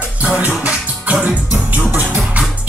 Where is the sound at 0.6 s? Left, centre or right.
Right.